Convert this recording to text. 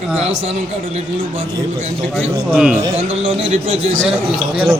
దేవస్థానం కాడ లెట్రిన్లు, బాత్రూమ్లు అన్నిటికీ తొందరలోనే రిపేర్ చేసి.